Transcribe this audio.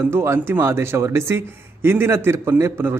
ಅಂತಿಮ ಆದೇಶ ಹೊರಡಿಸಿ ಇಂದಿನ ತೀರ್ಪನ್ನೇ ಪುನರ್.